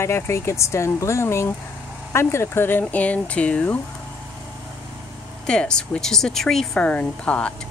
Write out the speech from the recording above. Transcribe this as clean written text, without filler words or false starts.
Right after he gets done blooming, I'm going to put him into this, which is a tree fern pot.